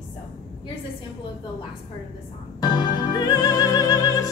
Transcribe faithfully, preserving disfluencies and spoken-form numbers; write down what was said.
So here's a sample of the last part of the song.